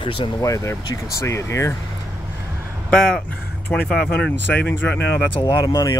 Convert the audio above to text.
In the way there, but you can see it here. About $2,500 in savings right now. That's a lot of money.